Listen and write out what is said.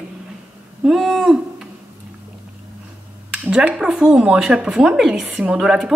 Già il profumo, cioè il profumo è bellissimo, dura tipo